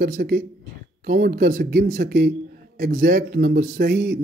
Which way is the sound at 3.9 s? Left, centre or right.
Right.